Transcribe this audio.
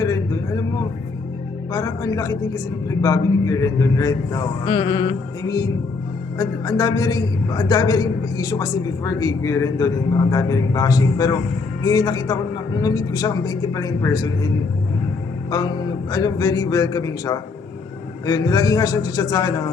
Rendon, alam mo, parang ang laki din kasi ng pinagbago ni Kuya Rendon right now. Ah. I mean, ang dami ring issue kasi before kay Kuya Rendon and ang dami ring bashing. Pero ngayon nakita ko na, nung na-meet ko siya, ang bait niya pala in person and ang, alam, very welcoming siya. Ayun, lagi nga siya chat sa akin na.